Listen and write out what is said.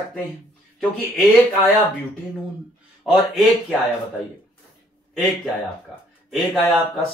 सकते हैं, क्योंकि एक आया ब्यूटेनोन और एक क्या आया बताइए, एक क्या आया आपका, एक आया आपका